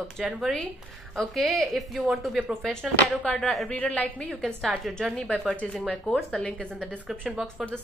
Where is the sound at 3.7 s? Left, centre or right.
Left.